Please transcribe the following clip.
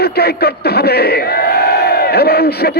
করতে হবে এবং সেটি।